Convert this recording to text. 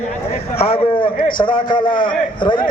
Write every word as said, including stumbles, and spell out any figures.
ಹಾಗೂ ಸದಾಕಾಲ ರೈತ.